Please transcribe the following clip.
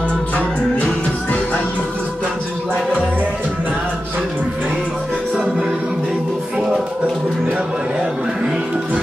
On to the next. I used to stunt just like I had, now I chillin' flex. Some of these days were fucked up, but never have regrets.